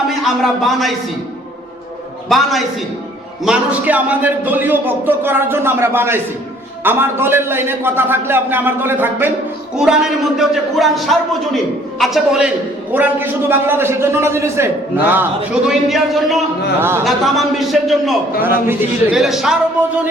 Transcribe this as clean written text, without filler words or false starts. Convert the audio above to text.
আমরা বানাইছি মানুষকে আমাদের দলীয় ভক্ত করার জন্য আমরা বানাইছি। আমার দলের লাইনে কথা থাকলে আপনি আমার দলে থাকবেন। কোরআনের মধ্যে হচ্ছে কোরআন সার্বজনীন। আচ্ছা বলেন, কোরআন কি শুধু বাংলাদেশের জন্য নাজিল হয়েছে? না। শুধু ইন্ডিয়ার জন্য? না তামাম বিশ্বের জন্য? তাহলে সার্বজনীন।